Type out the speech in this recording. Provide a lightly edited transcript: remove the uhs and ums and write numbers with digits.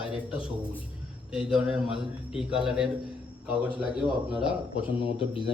বাইরেরটা সবুজ। তো এই ধরনের মাল্টি কালারের কাগজ লাগিয়েও আপনারা পছন্দ মতো ডিজাইন।